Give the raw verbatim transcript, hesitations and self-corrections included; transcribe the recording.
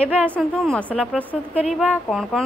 ଏବେ ଆସନ୍ତୁ ମସଲା ପ୍ରସ୍ତୁତ କରିବା। କ'ଣ କ'ଣ?